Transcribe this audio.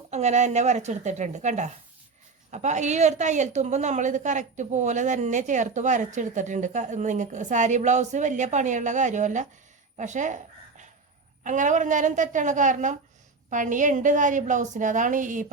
അങ്ങനെ തന്നെ വരച്ചെടുത്തിട്ടുണ്ട് കണ്ട. അപ്പോൾ ഈ ഒരു തയ്യൽ തുമ്പ് നമ്മളിത് കറക്റ്റ് പോലെ തന്നെ ചേർത്ത് വരച്ചെടുത്തിട്ടുണ്ട്. നിങ്ങൾക്ക് സാരി ബ്ലൗസ് വലിയ പണിയുള്ള കാര്യമല്ല, പക്ഷേ അങ്ങനെ പറഞ്ഞാലും തെറ്റാണ്. കാരണം പണിയുണ്ട് സാരി ബ്ലൗസിന്. അതാണ് ഈ.